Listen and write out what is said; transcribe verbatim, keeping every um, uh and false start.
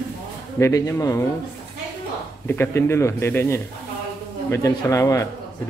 Dedeknya mau? Deketin dulu dedeknya. Bacaan selawat.